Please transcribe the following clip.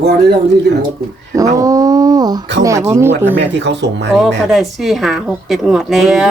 พอได้แล้ววันที่ 16 โอ้ เข้ามากี่งวดแล้วแม่ที่เขาส่งมา โอ้ นี่แม่ เขาได้ 4 5 6 7 งวดแล้ว